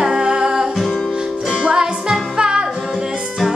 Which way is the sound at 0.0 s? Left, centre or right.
Centre.